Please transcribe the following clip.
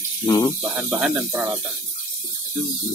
Bahan-bahan dan peralatan. Itu.